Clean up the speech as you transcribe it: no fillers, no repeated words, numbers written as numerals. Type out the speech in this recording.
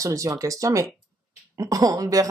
Aussi en question, mais on verra.